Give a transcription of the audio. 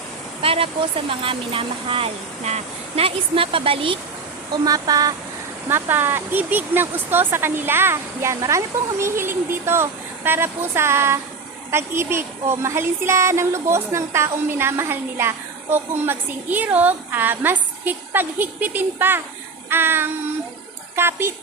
Para po sa mga minamahal na nais mapabalik o mapaibig ng gusto sa kanila. Yan, marami pong humihiling dito para po sa pag-ibig o mahalin sila ng lubos ng taong minamahal nila. O kung magsing-irog, mas paghigpitin pa ang kapit.